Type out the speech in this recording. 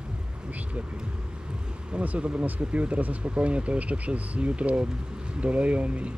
Już lepiej. One sobie to będą sklepiły teraz na spokojnie, to jeszcze przez jutro doleją i